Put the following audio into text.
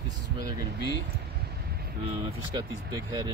This is where they're going to be. I've just got these big-headed